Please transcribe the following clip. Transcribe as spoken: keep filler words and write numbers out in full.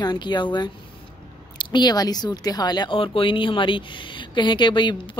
किया हुआ है। ये वाली सूरत हाल है और कोई नहीं हमारी कहें कि भाई।